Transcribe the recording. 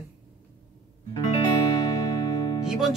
2번.